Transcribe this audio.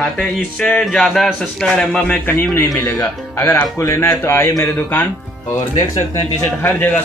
आते हैं, इससे ज़्यादा सस्ता रेम्बा में कहीं भी नहीं मिलेगा। अगर आपको लेना है तो आइए मेरे दुकान और देख सकते हैं टी शर्ट हर जगह।